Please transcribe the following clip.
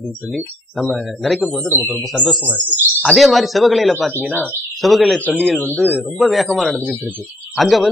அப்படின்னு சொல்லி நம்ம நினைக்கும் போது நமக்கு ரொம்ப சந்தோஷமா இருக்கு. அதே மாதிரி சிவகளையில பாத்தீங்கன்னா சிவகலை தொல்லியல் வந்து ரொம்ப வேகமா நடந்துகிட்டு இருக்கு. அங்க